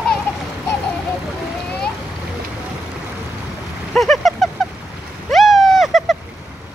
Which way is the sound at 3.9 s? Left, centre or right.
Centre.